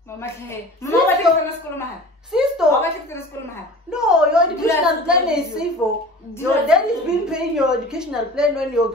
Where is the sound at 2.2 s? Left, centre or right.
Centre.